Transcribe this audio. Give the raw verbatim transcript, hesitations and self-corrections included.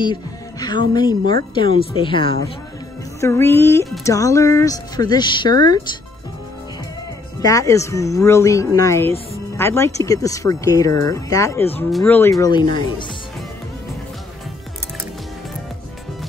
How many markdowns they have. three dollars for this shirt. That is really nice. I'd like to get this for Gator. That is really, really nice.